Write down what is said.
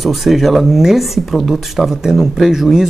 Ou seja, ela nesse produto estava tendo um prejuízo.